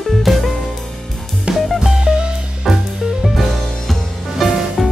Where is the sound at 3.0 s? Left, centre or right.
Centre.